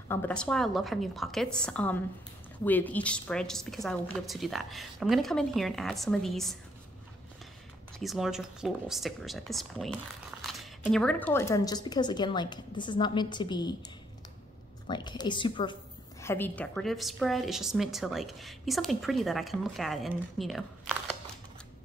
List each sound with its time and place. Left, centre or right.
0.1 s a woman's voice: centre
8.0 s a woman's voice: centre
14.9 s a woman's voice: centre